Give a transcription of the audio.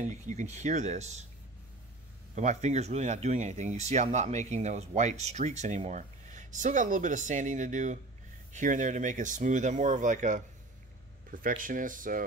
You can hear this, but my finger's really not doing anything. You see I'm not making those white streaks anymore. Still got a little bit of sanding to do here and there to make it smooth. I'm more of like a perfectionist, so.